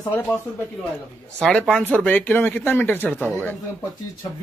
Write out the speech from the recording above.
550 रुपए किलो आएगा भैया। 550 रुपए एक किलो में कितना मीटर चढ़ता होगा? कम से कम 25-26।